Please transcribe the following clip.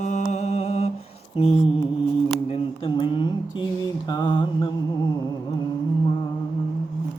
నీదెంత మంచి విధానము అమ్మా.